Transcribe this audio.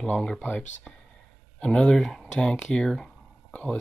Longer pipes. Another tank here, call